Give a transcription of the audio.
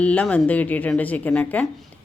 എല്ലാം വെന്ത് കിട്ടിയിട്ടുണ്ട് ചിക്കനൊക്കെ.